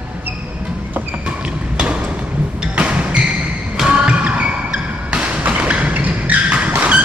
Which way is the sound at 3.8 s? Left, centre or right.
Right.